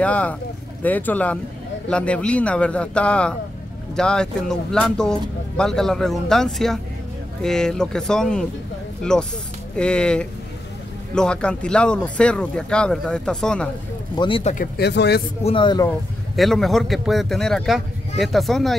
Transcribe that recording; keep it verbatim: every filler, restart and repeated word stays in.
Ya, de hecho, la, la neblina, ¿verdad? Está ya este, nublando, valga la redundancia, eh, lo que son los, eh, los acantilados, los cerros de acá, ¿verdad? De esta zona bonita, que eso es una de los, es lo mejor que puede tener acá esta zona.